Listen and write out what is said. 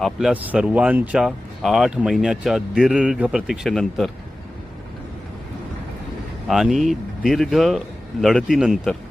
आपल्या सर्वांच्या 8 महिन्याच्या दीर्घ प्रतीक्षेनंतर आणि दीर्घ लढतीनंतर.